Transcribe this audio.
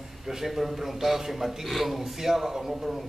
Yo siempre me he preguntado si Martí pronunciaba o no pronunciaba.